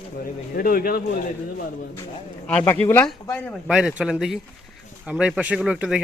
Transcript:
এটা ওইখানে পড়ে যাইতেছে বারবার। আর বাকিগুলা বাইরে। চলেন দেখি, আমরা এই পাশেগুলো একটু দেখে।